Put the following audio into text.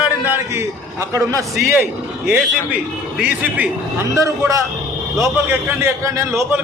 దానికి అక్కడున్న CI, ACP, DCP అందరూ కూడా లోపలికి ఎక్కండి ఎక్కండి అని లోపలికి.